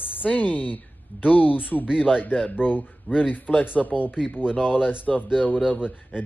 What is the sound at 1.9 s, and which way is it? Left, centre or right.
Speech, centre.